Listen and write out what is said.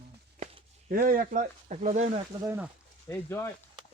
এই একলা একলা দেয় না, একলা দেয় না। এই জয়।